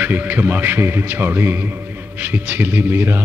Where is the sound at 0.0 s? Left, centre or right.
Right.